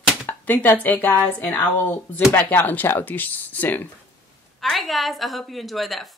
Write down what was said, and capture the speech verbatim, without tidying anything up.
I think that's it, guys, and I will zoom back out and chat with you soon. All right, guys, I hope you enjoyed that.